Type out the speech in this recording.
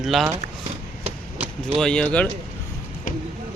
જુઓ અહીંયા આગળ.